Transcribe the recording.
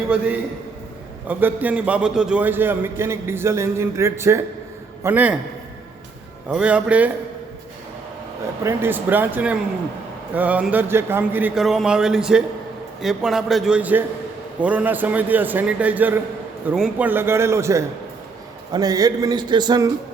બધી અગત્યની બાબતો જોવાય છે. આ mechanic diesel engine trade છે અને હવે આપણે એપ્રેન્ટિસ બ્રાન્ચને અંદર જે કામગીરી કરવામાં આવેલી છે એ પણ આપણે જોઈ છે. કોરોના સમયથી આ સેનિટાઈઝર રૂમ પણ લગાડેલો છે અને એડમિનિસ્ટ્રેશન.